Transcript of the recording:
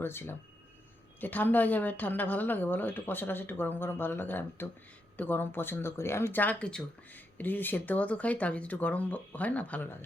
করেছিলাম যে ঠান্ডা হয়ে যাবে, ঠান্ডা ভালো লাগে বলো, একটু কষা টষা একটু গরম গরম ভালো লাগে। আমি তো একটু গরম পছন্দ করি। আমি যা কিছু একটু যদি সেদ্ধ ভাতও খাই, তাও যদি একটু গরম হয় না ভালো লাগে।